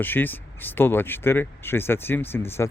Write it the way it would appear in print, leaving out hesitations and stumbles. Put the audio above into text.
6 124 67 70.